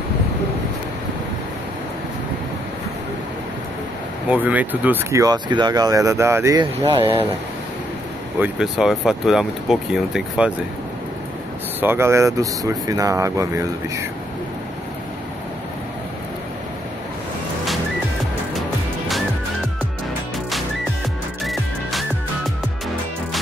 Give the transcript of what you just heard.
Movimento dos quiosques da galera da areia já era. Hoje o pessoal vai faturar muito pouquinho, não tem o que fazer. Só a galera do surf na água mesmo, bicho.